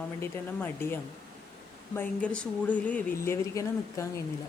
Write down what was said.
വേണ്ടിയിട്ട് തന്നെ മടിയാണ്. ഭയങ്കര ചൂടിൽ വലിയവർക്ക് തന്നെ നിൽക്കാൻ കഴിഞ്ഞില്ല.